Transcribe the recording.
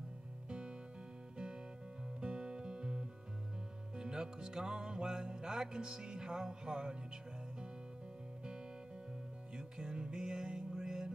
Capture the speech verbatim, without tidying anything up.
Your knuckles gone white, I can see how hard you try. You can be angry at